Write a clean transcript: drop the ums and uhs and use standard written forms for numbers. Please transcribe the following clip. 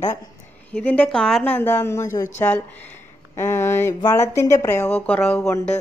ഇതിന്റെ കാരണം എന്താണെന്ന് ചോദിച്ചാൽ വളത്തിന്റെ പ്രയോഗക്കുറവ് കൊണ്ട്.